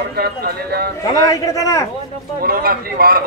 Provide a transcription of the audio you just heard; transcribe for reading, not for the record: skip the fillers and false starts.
आलेल्या चला इकडे चला. कोरोनाची वाढ.